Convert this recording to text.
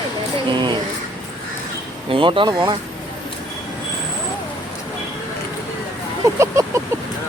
എങ്ങോട്ടാണ് പോണേ?